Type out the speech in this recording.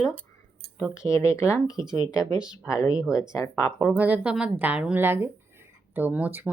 তো খেয়ে দেখলাম খিচুড়িটা বেশ ভালোই হয়েছে। আর পাঁপড় ভাজা তো আমার দারুণ লাগে। তো।